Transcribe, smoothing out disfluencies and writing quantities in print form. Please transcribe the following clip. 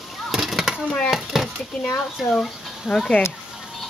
Some are actually sticking out, so. Okay.